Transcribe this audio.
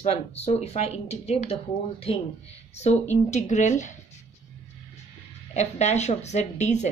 1. So if I integrate the whole thing, so integral f dash of z dz.